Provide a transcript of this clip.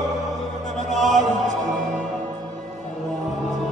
In mijn hart.